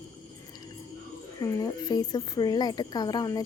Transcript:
അങ്ങനെ ഫേസ് ഫുള്ളായിട്ട് കവറാവുന്ന.